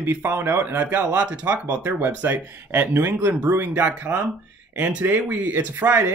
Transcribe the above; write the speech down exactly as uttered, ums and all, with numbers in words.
Be found out, and I've got a lot to talk about their website at new england brewing dot com. And today we it's a Friday.